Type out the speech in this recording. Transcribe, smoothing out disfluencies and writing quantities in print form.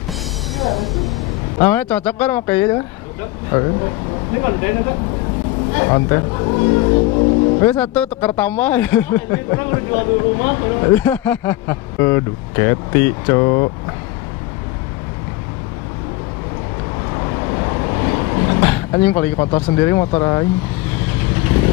Namanya cocok kan pakai ini. Cocok. Ini konten itu. Konten. Oke, satu tukar tambah. Ini orang udah jual di rumah. Aduh, Ducati, cok. Anjing paling kotor sendiri motor aing.